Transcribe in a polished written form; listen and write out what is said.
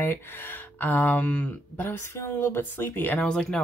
But I was feeling a little bit sleepy and I was like, no,